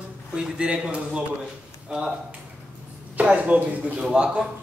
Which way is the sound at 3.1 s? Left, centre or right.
Right.